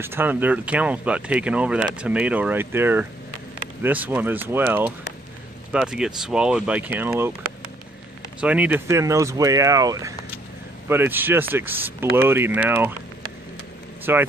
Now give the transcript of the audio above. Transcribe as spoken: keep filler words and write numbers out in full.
There's a ton of dirt. The cantaloupe's about taking over that tomato right there. This one as well. It's about to get swallowed by cantaloupe. So I need to thin those way out, but it's just exploding now. So I